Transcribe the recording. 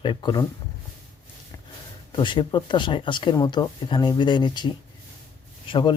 করুন। তো সে প্রত্যাশায় আজকের মতো এখানে বিদায় নিচ্ছি। সকলে।